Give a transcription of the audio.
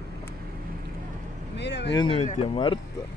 Mira, Miren mi tía Marta.